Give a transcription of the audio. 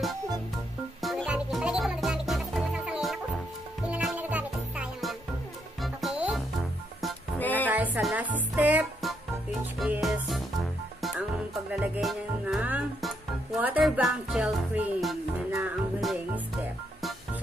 Magagamit niyo. Palagay ko magagamit niyo kasi pag masamsamay, naku, hindi na namin nagagamit kasi sayang lang. Okay? Ito na tayo sa last step, which is ang paglalagay niya ng Water Bank Gel Cream. Yan na ang huling step.